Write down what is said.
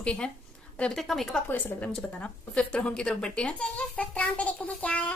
हैं। और अभी तक का मेकअप आपको कैसा लग रहा है मुझे बताना। तो फिफ्थ राउंड की तरफ बढ़ते हैं। चलिए फिफ्थ राउंड पे देखते हैं क्या है।